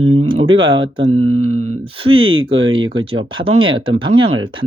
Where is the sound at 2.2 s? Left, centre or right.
Right.